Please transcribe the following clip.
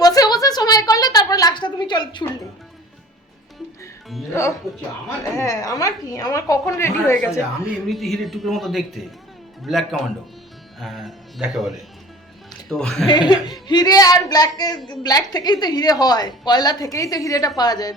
বসে বসে সময় করলে, তারপরে লাস্টে তুমি চল ছুটলে। করছি, আমার কি? হ্যাঁ, আমার কি, আমার কখন রেডি হয়ে গেছে। আমি এমনিতে হিরের টুকরোর মতো দেখতে, ব্ল্যাক কমান্ডো, হ্যাঁ, যাকে বলে তো। হিরে আর ব্ল্যাক, ব্ল্যাক থেকেই তো হিরে হয়, কয়লা থেকেই তো হিরেটা পাওয়া যায়।